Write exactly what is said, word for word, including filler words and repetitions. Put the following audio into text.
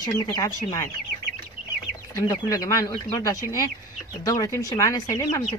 عشان ما تتعبش معانا. الكلام ده كله يا جماعة أنا قلت برضه عشان إيه الدورة تمشي معانا سليمة ما.